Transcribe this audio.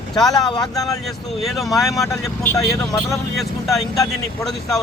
చాలా వాగ్దానాలు చేస్తూ ఏదో మాయమాటలు చెప్పుకుంటా ఏదో మతలబులు చేసుకుంటా ఇంకా దీన్ని పొడిగిస్తా.